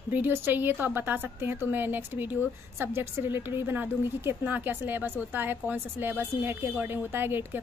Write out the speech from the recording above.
Videos चाहिए तो आप बता सकते हैं, तो मैं next video subject से रिलेटेड भी बना दूंगी कि कितना क्या सिलेबस होता है, कौन सा सिलेबस नेट के अकॉर्डिंग होता है, गेट के।